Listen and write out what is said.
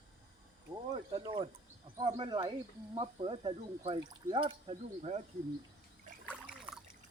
โอ้ยตะโนดพอมันไหลมาเปิดสะดุ้งข่อยเกือบสะดุ้งข่อยเอาถิ่ม